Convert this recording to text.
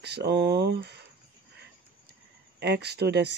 Of x to the